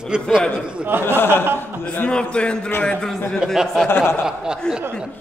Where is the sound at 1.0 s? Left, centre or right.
Left.